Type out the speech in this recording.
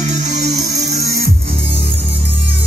(no speech)